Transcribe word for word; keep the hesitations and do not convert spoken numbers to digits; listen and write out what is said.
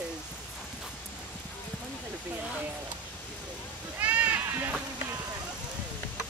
To be in bed.